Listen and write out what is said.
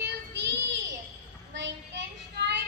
To the lengthen stride.